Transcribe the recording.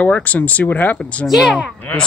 Fireworks and see what happens. And we'll